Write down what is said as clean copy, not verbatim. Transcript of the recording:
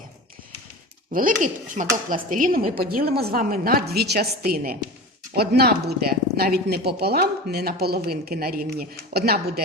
Великий шматок пластиліну ми поділимо з вами на дві частини. Одна буде навіть не пополам, не на половинки на рівні, одна буде.